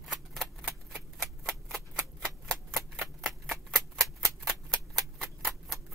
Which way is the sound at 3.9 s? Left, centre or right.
Centre.